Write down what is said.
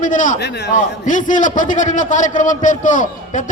బీసీల ప్రతిఘటన కార్యక్రమం పేరుతో పెద్ద.